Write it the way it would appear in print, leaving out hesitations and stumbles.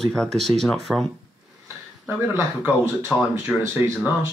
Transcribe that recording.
We've had this season up front? No, we had a lack of goals at times during the season last